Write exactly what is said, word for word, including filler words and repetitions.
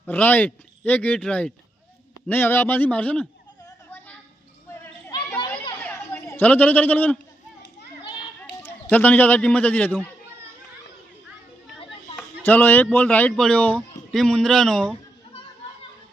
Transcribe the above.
Right, એક hit right. નહીં, હવે આમાંથી મારશે ને. ચલો ચલો ચલો ચલો ચલો ચલ તનિષા, તારી ટીમમાં જતી રહે તું. ચલો, એક બોલ રાઈટ પડ્યો ટીમ ઉંદરાનો.